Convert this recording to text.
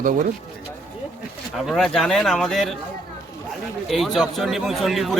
আপনারা জানেন আমাদের এই চকচন্ডী এবং চণ্ডীপুরে।